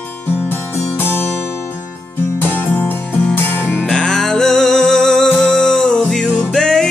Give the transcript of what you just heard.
And I love you, baby.